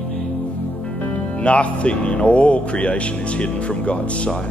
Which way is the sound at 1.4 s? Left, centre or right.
Left.